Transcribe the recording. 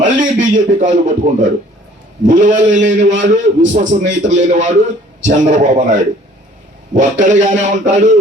మళ్ళీ బీజేపీ కాలు పట్టుకుంటాడు. విలువలు లేనివాడు, విశ్వసనీయత లేనివాడు చంద్రబాబు నాయుడు. ఒక్కడిగానే ఉంటాడు.